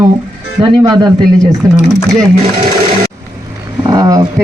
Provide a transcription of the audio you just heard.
ధన్యవాదాలు తెలియజేస్తున్నాను. జై హింద్.